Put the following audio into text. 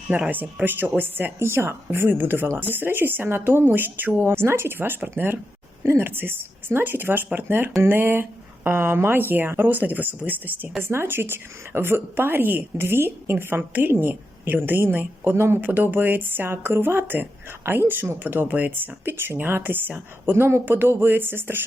Наразі, про що ось це я вибудувала. Зосереджуся на тому, що значить, ваш партнер не нарцис, значить, ваш партнер не має розладів особистості, значить, в парі дві інфантильні людини. Одному подобається керувати, а іншому подобається підчинятися. Одному подобається страшенно.